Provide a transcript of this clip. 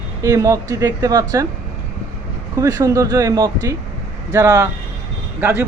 এই মগটি দেখতে পাচ্ছেন, খুবই সৌন্দর্য এই মগটি। যারা গাজীপুর।